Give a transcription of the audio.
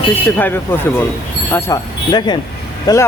65-এ possible. আচ্ছা দেখেন তাহলে।